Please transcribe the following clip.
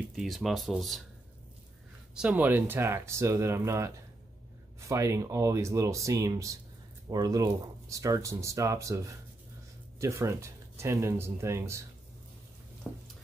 These muscles somewhat intact so that I'm not fighting all these little seams or little starts and stops of different tendons and things.